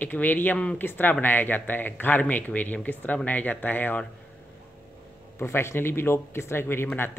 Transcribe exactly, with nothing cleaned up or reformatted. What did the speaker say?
Aquarium किस तरह बनाया जाता है, घर में एक्वेरियम किस तरह बनाया जाता है और प्रोफेशनली भी लोग किस तरह एक्वेरियम बनाते।